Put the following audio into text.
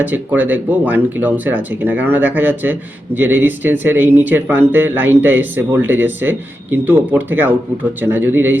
Check করে দেখবো 1 kilo ওহমসের আছে কিনা, কেননা দেখা যাচ্ছে যে রেজিস্ট্যান্সের এই নিচের প্রান্তে লাইনটা এসছে, ভোল্টেজ এসছে, কিন্তু ওপর থেকে আউটপুট হচ্ছে না। যদি